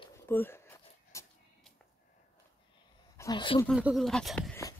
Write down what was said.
But I got some little lad.